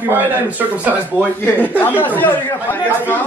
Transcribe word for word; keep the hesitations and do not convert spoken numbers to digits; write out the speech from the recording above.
Probably not even circumcised, boy. Yeah. I'm not saying you're gonna find.